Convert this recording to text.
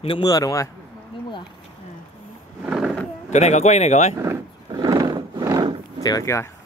Nước mưa đúng không? Nước mưa. À. Chỗ này có quay này cậu ơi. Chị coi kia.